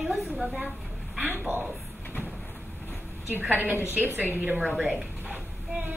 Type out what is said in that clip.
I also love apples. Apples. Do you cut them into shapes or do you eat them real big?